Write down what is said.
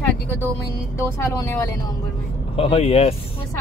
शादी को 2 महीने 2 साल होने वाले नवंबर में। Oh yes.